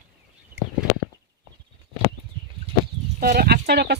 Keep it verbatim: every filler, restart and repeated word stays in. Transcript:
तर आजचा डोका.